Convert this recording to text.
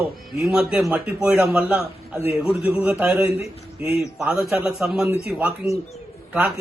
ఈ మధ్య మట్టి పోయడం వల్ల అది ఎగుడు దిగుడుగా తయారైంది. ఈ పాదచారులకు సంబంధించి వాకింగ్ ట్రాక్.